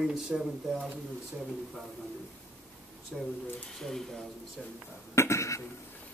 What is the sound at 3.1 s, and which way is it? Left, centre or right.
Speech, centre.